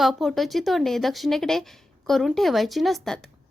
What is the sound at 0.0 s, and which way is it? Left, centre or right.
A woman's voice, centre.